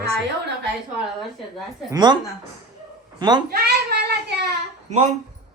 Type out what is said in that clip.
हा, एवढं काय 16 वर्षाचं असं. मग मग काय मला त्या मग.